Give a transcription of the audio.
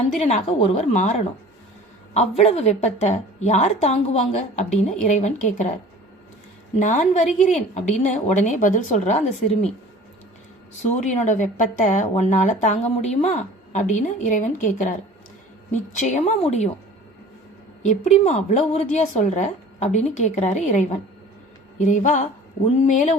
சந்திரனாக ஒருவர் மாறணும். அவ்வளவு வெப்பத்தை யார் தாங்குவாங்க அப்படின்னு இறைவன் கேட்கிறார். நான் வருகிறேன் அப்படின்னு உடனே பதில் சொல்றா அந்த சிறுமி. சூரியனோட வெப்பத்தை உன்னால தாங்க முடியுமா அப்படின்னு இறைவன் கேட்கிறார். நிச்சயமா முடியும். எப்படிம்மா அவ்வளவு உறுதியா சொல்ற அப்படின்னு கேட்கிறாரு இறைவன். இறைவா, உன்மேல